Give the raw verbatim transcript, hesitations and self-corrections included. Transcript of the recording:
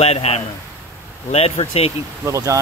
Lead hammer. Lead for taking, little John.